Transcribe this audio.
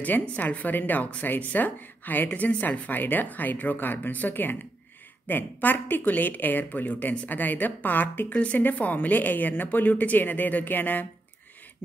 സൾഫറിന്റെ oxides, hydrogen sulphide, hydro carbons ഒക്കെയാണ്. Then particulate air pollutants, അതായത് പാർട്ടിക്കിൾസിന്റെ ഫോമിൽ എയറിനെ പൊല്യൂട്ട് ചെയ്യുന്നത് ഏതൊക്കെയാണ്?